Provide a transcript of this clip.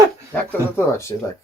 Jak to, no to zobaczcie, tak.